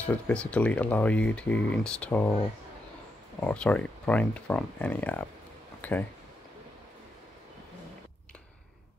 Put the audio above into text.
Would basically allow you to install, or sorry, print from any app. Okay.